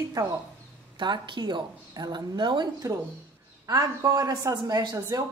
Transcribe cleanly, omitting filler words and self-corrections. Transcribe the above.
Então, ó, tá aqui, ó, ela não entrou. Agora, essas mechas eu